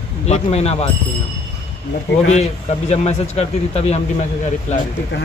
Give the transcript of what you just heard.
एक महीना बात की हम, वो भी कभी जब मैसेज करती थी तभी हम भी मैसेज का रिप्लाई देते थे।